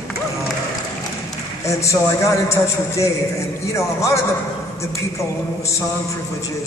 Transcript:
And so I got in touch with Dave, and you know, a lot of the people, song privileges.